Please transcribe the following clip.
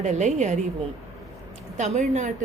பாடலை அறிவோம். தமிழ்நாட்டு.